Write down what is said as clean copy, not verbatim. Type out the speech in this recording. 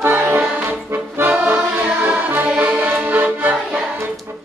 (no speech)